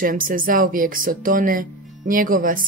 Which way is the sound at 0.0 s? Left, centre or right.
Right.